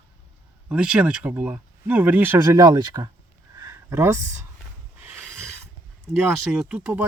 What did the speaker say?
Личиночка була. Ну, верніше, вже лялечка. Раз. Я ще й отут побачив.